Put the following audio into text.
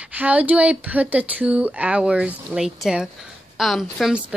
How do I put the 2 hours later from